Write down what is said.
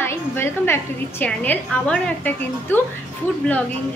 Hi, welcome back to the channel. আবারও একটা কিন্তু ফুড ব্লগিং।